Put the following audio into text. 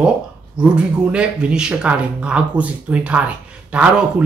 Rodrigo နဲ့ Vinicius ကလည်း5ဂိုးစီသွင်းထားတယ်။ဒါကတော့အခု